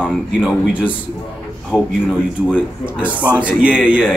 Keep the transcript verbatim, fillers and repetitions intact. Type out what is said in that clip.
Um, you know, we just hope, you know, you do it responsibly. Yeah, yeah.